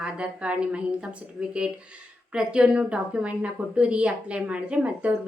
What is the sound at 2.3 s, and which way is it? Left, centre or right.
A woman's voice, centre.